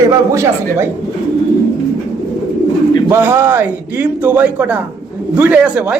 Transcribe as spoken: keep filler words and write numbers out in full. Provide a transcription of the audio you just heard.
এবার বসে আছে কে ভাই? ভাই ডিম তো ভাই কটা, দুইটাই আছে ভাই।